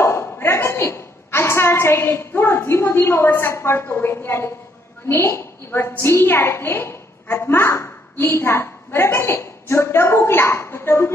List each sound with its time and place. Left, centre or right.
0.0 s a woman's voice: left